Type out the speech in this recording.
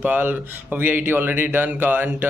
VIT already done, and